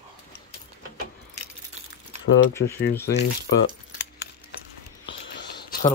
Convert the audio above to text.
So I'll just use these, but it's kind